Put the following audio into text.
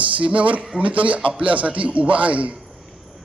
सीमेवर कुणीतरी आपल्यासाठी उभा आहे.